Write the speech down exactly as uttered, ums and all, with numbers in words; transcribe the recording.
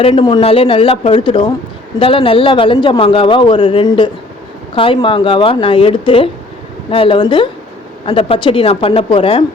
ரெண்டு மூணு நாளே நல்லா பழுத்துடும். இதெல்லாம் நல்லா விளைஞ்ச மாங்காவாக ஒரு ரெண்டு காய் மாங்காவாக நான் எடுத்து நான் இதில் வந்து அந்த பச்சடி நான் பண்ண போகிறேன்.